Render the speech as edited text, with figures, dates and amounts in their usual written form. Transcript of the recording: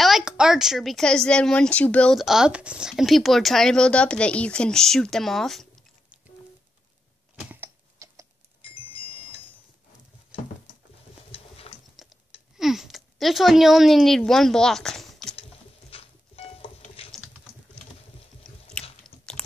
I like Archer because then once you build up and people are trying to build up, that you can shoot them off. This one you only need one block.